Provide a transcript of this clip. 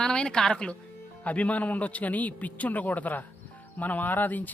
ప్రధానమైన కారకులు. అభిమానం ఉండొచ్చు కానీ పిచ్చి ఉండకూడదురా. మనం ఆరాధించి.